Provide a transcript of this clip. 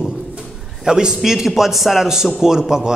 É o Espírito que pode sarar o seu corpo agora.